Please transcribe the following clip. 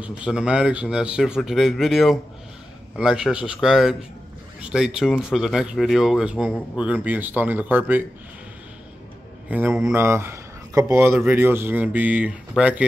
Some cinematics, and that's it for today's video. Like, share, subscribe. Stay tuned for the next video is when we're going to be installing the carpet. And then a couple other videos is going to be bracket.